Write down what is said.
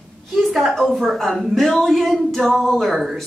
He's got over $1 million.